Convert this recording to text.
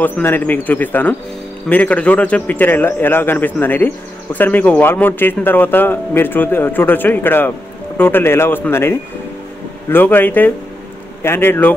వస్తుంది అనేది మీకు చూపిస్తాను. మీరు ఇక్కడ చూడొచ్చు పిక్చర్ ఎలా కనిపిస్తుంది అనేది. ఒకసారి మీకు వాల్ మౌంట్ చేసిన తర్వాత మీరు చూడొచ్చు ఇక్కడ టోటల్ ఎలా వస్తుంది అనేది. లోగో అయితే ఆండ్రాయిడ్ లోగో.